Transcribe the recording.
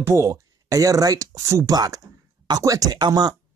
Ball ɛyɛ right full back Akwete ama.